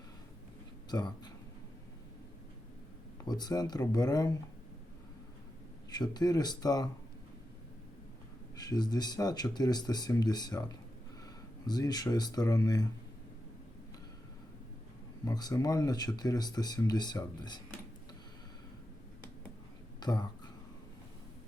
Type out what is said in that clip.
Так. По центру беремо 460, 470. З іншої сторони максимально 470 десь. Так.